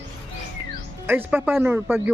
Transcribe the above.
Ay, paano pag